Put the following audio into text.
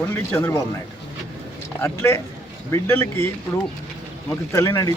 Only Chandrababu Naidu. అట్లే బిడ్డలకి ఇప్పుడు ఒక తల్లిని అడిగితే.